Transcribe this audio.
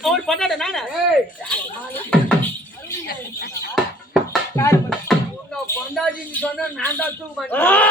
அவர் பொண்டாட்டி நானு. ஏய், உன்னை பொண்டாட்டின்னு சொன்னா நான் தான் தூக்க மாட்டேன்.